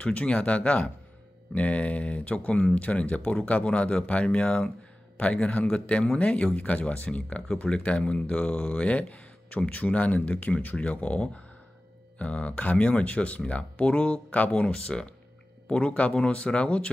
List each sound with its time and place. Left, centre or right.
0.0 s speech: left